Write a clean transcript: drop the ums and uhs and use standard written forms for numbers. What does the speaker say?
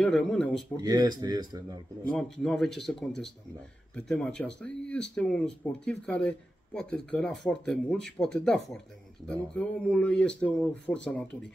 El rămâne un sportiv. Este, da, îl cunosc. Nu avem ce să contestăm. Da. Pe tema aceasta. Este un sportiv care poate căra foarte mult și poate da foarte mult. Da. Pentru că omul este o forță a naturii.